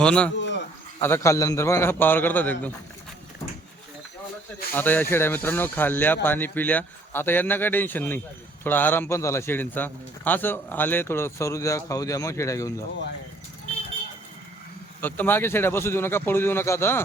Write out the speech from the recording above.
हो ना, आता खाल्ल्यानंतर बघा कसं पावर करतात एकदम. आता या शेळ्या मित्रांनो खाल्ल्या, पाणी पिल्या, आता यांना काय टेन्शन नाही. थोडा आराम पण झाला शेळींचा. असं आले, थोडं सरू द्या, खाऊ द्या, मग शेळ्या घेऊन जा. फक्त मागे शेळ्या बसू देऊ नका, पडू देऊ नका आता.